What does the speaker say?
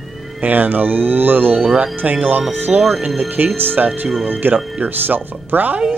And a little rectangle on the floor indicates that you will get up yourself a prize.